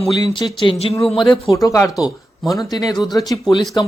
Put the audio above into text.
मुलींचे changing room मध्ये photo काढतो, म्हणून तिने रुद्रची पोलीस.